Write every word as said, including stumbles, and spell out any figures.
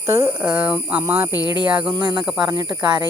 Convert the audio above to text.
അമ്മ പേടിയാകുന്നു എന്നൊക്കെ പറഞ്ഞിട്ട് കരയും.